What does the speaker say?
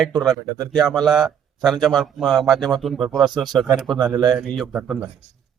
Tournament आहे, तर ते आम्हाला सरांच्या माध्यमातून भरपूर असं सहकार्य पण झालेलं आहे आणि योगदान पण झालं.